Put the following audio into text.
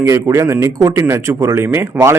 இருக்கக்கூடிய அந்த நிக்கோட்டின் நச்சு பொருளையுமே வாழை